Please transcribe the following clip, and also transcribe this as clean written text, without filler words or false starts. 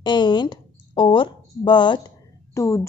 And, और, but, to.